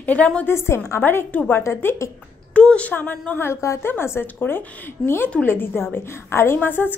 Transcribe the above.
এটার মধ্যে সেম আবার একটু বাটার দিয়ে একটু সামান্য হালকা হাতে ম্যাসাজ করে নিয়ে তুলে দিতে হবে। আর এই ম্যাসাজ।